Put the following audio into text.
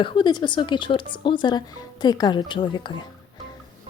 Виходить високий чорт з озера та й каже чоловікові.